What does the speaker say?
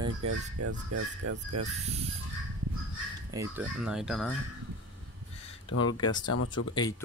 Gas gas gas gas gas, এই তো, না এটা না, এটা হলো গ্যাসটা আমার চোখ, এই তো।